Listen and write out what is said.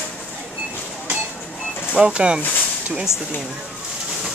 Welcome to Instadean.